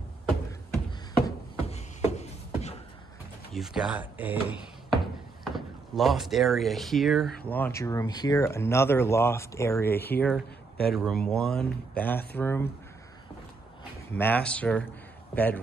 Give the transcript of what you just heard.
You've got a loft area here, laundry room here, another loft area here, bedroom one, bathroom, master bedroom.